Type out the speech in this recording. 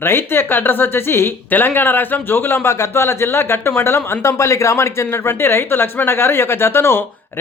రైతు యొక్క అడ్రస్ వచ్చేసి తెలంగాణ రాష్ట్రం జోగులాంబ గద్వాల జిల్లా గట్టు మండలం అంతంపల్లి గ్రామానికి చెందినటువంటి రైతు లక్ష్మణ గారు ఈ యొక్క జతను